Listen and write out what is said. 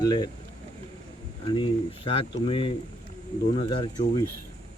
आहेत आणि 7 मे 2024.